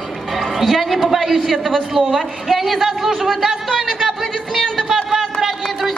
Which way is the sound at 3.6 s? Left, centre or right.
Centre.